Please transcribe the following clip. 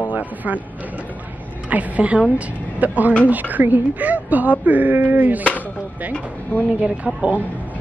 All at the front. I found the orange cream poppers. You going to get the whole thing? I want to get a couple.